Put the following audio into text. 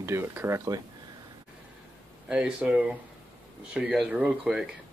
Do it correctly. Hey, so I'll show you guys real quick.